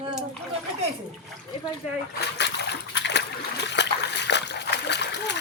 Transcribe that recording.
এবার যাই।